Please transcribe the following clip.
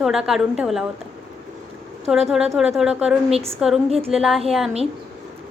थोडा काढून ठेवला होता. थोडं थोडं थोडं थोडं करून मिक्स करून घेतलेलं आहे आम्ही.